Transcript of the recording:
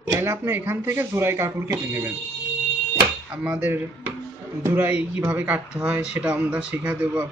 তাহলে আপনি এখান থেকে জোড়াই কাপড় কেটে নেবেন। আমাদের জোড়াই কিভাবে কাটতে হয় সেটা আমরা শিখা দেবো।